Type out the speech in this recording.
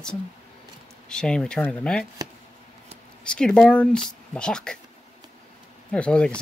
Shane, Return of the Mack. Skeeter Barnes, the Hawk. There's Jose.